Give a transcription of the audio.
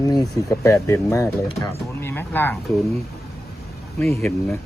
นี่4กับ8เด่นมากเลย ครับ ศูนย์มีไหมล่าง ศูนย์ไม่เห็นนะ